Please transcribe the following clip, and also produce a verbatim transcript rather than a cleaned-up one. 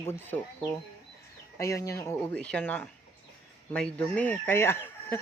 Bunso ko. Ayaw niya nang uuwi siya na may dumi. Kaya.